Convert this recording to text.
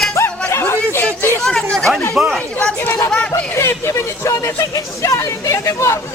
Ганьба! Ви нам не потрібні, ви нічого не захищаєте, я не можу.